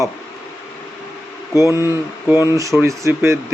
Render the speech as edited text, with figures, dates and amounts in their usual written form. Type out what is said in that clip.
কোন কোন সরীসৃপের?